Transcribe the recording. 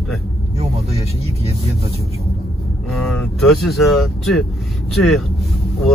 对，因为我们的也是一点点的接受的。嗯，德系车最我。